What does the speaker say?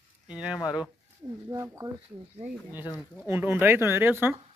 انجن مارو۔ ہنڈائی تو نہیں رہے تساں؟